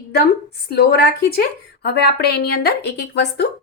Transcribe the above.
એકદમ સ્લો રાખી છે. હવે આપણે એની અંદર એક એક વસ્તુ.